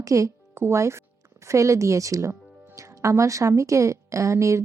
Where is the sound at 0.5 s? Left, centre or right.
Right.